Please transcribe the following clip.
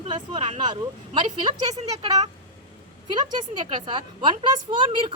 1+4 అన్నారు. మరి ఫిలప్ చేసింది ఎక్కడ? ఫిలప్ చేసింది ఎక్కడ సార్? 1+4 మీరు.